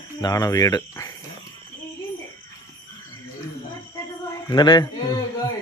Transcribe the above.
ഇതാണ് വീട്. എന്നിട്ട്.